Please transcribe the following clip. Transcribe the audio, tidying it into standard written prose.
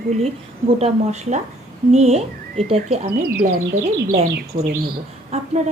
গোটা মশলা নিয়ে এটাকে আমি ব্লেন্ডারে ব্লেন্ড করে নেব। আপনারা।